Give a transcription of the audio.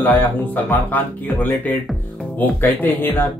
लाया हूं सलमान खान की रिलेटेड। वो कहते हैं ना।